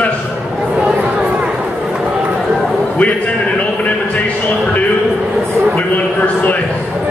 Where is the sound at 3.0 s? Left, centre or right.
Left.